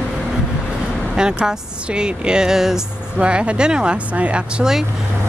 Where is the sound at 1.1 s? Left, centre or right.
Centre.